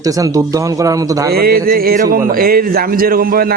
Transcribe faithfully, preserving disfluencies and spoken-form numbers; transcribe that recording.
দুধ দহন করার মতো ধার এই যে এরকম এই আমি যেরকম ভাবে।